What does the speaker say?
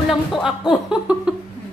Lang to ako.